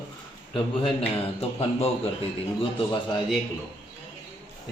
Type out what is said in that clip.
ઢબુ હે ને તોફાન બહુ કરતી હતી ને ગોતો પાછો આજે એકલો.